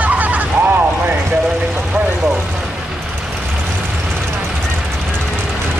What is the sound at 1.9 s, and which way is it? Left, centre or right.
Vehicle, right.